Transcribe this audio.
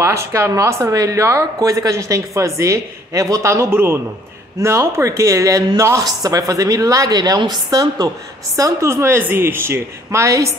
Acho que a nossa melhor coisa que a gente tem que fazer é votar no Bruno. Não porque ele é, nossa, vai fazer milagre, ele é um santo. Santos não existe. Mas